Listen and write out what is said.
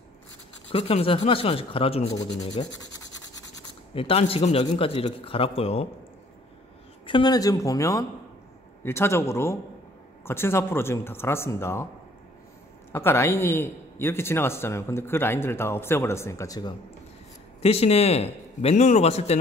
그렇게 하면서 하나씩 하나씩 갈아주는 거거든요, 이게. 일단 지금 여기까지 이렇게 갈았고요. 표면에 지금 보면 1차적으로 거친 사포로 지금 다 갈았습니다. 아까 라인이 이렇게 지나갔었잖아요. 근데 그 라인들을 다 없애버렸으니까 지금. 대신에 맨눈으로 봤을 때는